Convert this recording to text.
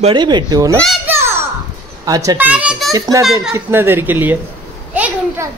बड़े बेटे हो ना? अच्छा ठीक है, कितना देर के लिए? 1 घंटा।